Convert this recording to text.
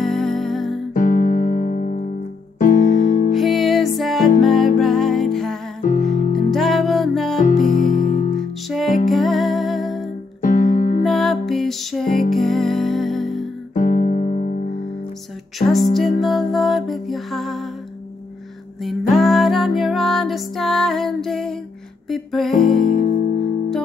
He is at my right hand, and I will not be shaken, not be shaken. So trust in the Lord with your heart. Lean not on your understanding. Be brave.